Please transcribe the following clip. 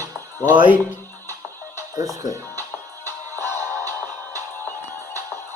Vahit Özkaya.